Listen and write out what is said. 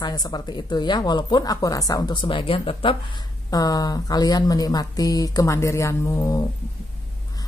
Seperti itu ya. Walaupun aku rasa untuk sebagian tetap kalian menikmati kemandirianmu.